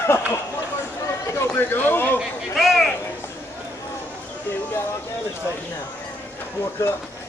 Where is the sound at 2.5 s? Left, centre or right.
Centre.